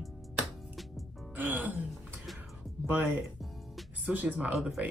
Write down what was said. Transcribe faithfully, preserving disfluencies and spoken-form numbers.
But sushi is my other favorite.